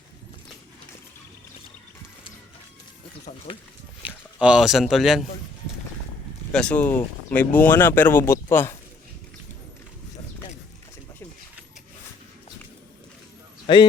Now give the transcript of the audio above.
Ito santol? Oo, santol yan. Kaso may bunga na pero bubot pa. Sarap yan. Asim-asim. Ayun.